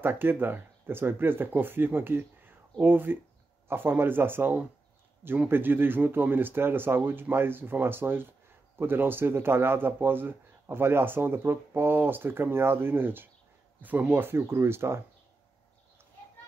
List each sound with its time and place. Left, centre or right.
0.0 s speech: right